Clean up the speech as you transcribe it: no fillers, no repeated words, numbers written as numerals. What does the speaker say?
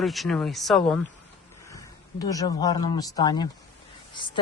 Коричневий салон. Дуже в гарному стані.